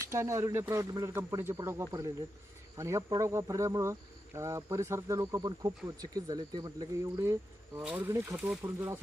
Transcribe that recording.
आणि अरुण्य private limited कंपनीचे product वापरलेले आहेत आणि ह्या प्रोडक्ट वापरल्यामुळं परिसरातले लोक पण खूप चकित झाले. ते म्हटलं की एवढे ऑर्गॅनिक खत वापरून जर असं.